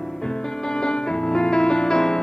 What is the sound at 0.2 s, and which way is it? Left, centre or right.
Music, left.